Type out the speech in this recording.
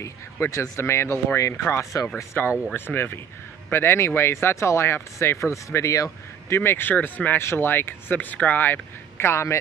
Which is the Mandalorian crossover Star Wars movie. But anyways, that's all I have to say for this video. Do make sure to smash a like, subscribe, comment.